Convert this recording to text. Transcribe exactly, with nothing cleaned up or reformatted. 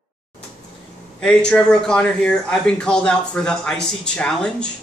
Hey, Trevor O'Connor here. I've been called out for the Icy Challenge.